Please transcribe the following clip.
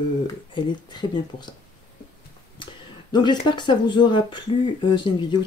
Elle est très bien pour ça. Donc j'espère que ça vous aura plu. C'est une vidéo.